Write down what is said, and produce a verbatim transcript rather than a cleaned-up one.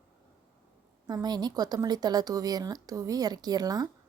நம்ம இனி கொத்தமல்லி தழை தூவிடலாம், தூவி இறக்கிடலாம்.